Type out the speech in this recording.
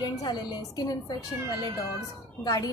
झालेले, skin इन्फेक्शनवाले dogs, गाडी.